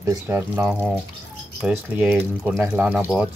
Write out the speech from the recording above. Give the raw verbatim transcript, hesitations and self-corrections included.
Disturb ना हो, तो इसलिए इनको नहलाना बहुत।